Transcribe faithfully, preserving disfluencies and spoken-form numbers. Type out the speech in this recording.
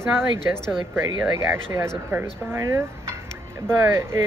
It's not like just to look pretty, it like actually has a purpose behind it. But it